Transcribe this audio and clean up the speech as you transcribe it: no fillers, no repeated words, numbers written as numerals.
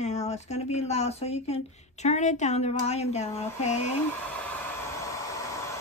Now it's going to be loud, so you can turn it down, the volume down, okay?